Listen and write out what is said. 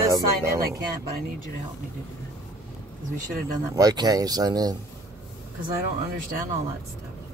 Sign in, I can't, but I need you to help me do that. Because we should have done that before. Why can't you sign in? Because I don't understand all that stuff.